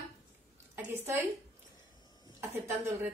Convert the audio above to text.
Aquí estoy, aceptando el reto.